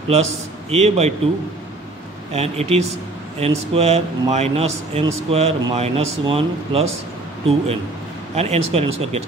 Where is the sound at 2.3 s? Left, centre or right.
Right.